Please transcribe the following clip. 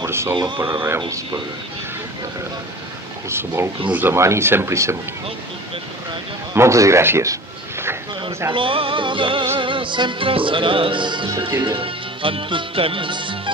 Bressola, per Arrels, per qualsevol que nos demani, sempre hi som aquí. Moltes gràcies. Sempre seràs en tot temps.